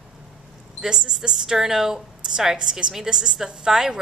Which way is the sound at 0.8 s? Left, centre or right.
Centre.